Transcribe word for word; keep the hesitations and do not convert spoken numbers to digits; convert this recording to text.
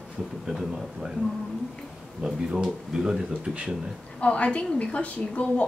So better not apply. Mm. But below, below there's a friction eh. Oh, I think because she go walk.